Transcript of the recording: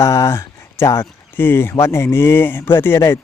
จากที่วัดแห่งนี้เพื่อที่จะได้